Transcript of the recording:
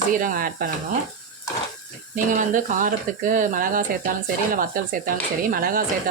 சீரகம் ஆட் பண்ணணும். நீங்கள் வந்து காரத்துக்கு மிளகா சேர்த்தாலும் சரி, இல்லை வத்தல் சேர்த்தாலும் சரி, மிளகா சேர்த்தா.